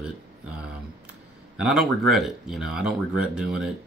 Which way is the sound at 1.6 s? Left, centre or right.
Centre.